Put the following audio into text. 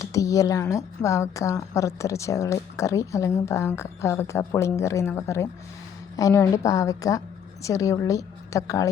തീയലാണ് പാവയ്ക്ക വറുത്തരച്ച കറി, അല്ലെങ്കിൽ പാവയ്ക്ക പുളിങ്കറി എന്നൊക്കെ പറയും. അതിനുവേണ്ടി പാവയ്ക്ക, ചെറിയ ഉള്ളി, തക്കാളി.